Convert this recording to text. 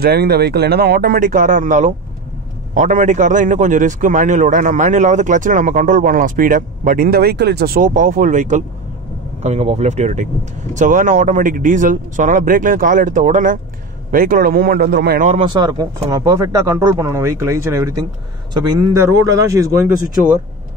Driving the vehicle. என்ன தான் automatic காராக இருந்தாலும் ஆட்டோமேட்டிக் கார் தான் இன்னும் கொஞ்சம் ரிஸ்க் மேனுவலோட. நம்ம மேனுவலாவது கிளச்சில் நம்ம கண்ட்ரோல் பண்ணலாம் ஸ்பீடை. பட் இந்த vehicle it's a so powerful vehicle. Coming up off left your take. So Verna automatic diesel. So அதனால் பிரேக்லேருந்து கால் எடுத்த உடனே வெஹிக்கிளோட மூவ்மெண்ட் வந்து ரொம்ப எனார்மஸாக இருக்கும். ஸோ நம்ம பர்ஃபெக்டாக கண்ட்ரோல் பண்ணணும் vehicle each and every thing. So இப்போ இந்த ரோட்டில் தான் she is going to switch over.